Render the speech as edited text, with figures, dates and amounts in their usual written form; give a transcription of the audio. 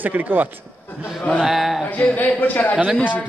Se klikovat. No ne, já nemůžu.